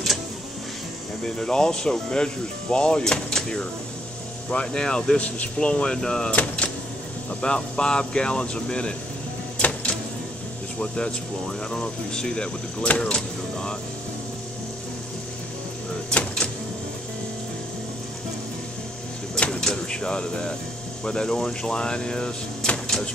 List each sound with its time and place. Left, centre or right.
1.2 s speech: centre
6.4 s vehicle: left
7.4 s speech: centre
9.6 s a sound: left
10.8 s speech: centre
16.1 s speech: centre
19.4 s door: centre
21.0 s speech: centre